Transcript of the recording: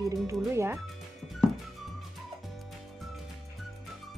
Giring dulu ya.